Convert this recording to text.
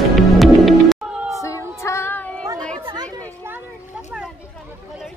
Swim time! Night swimming!